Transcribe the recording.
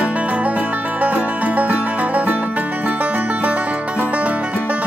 (no speech)